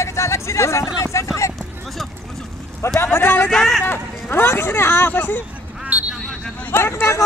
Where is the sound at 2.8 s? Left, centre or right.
Left.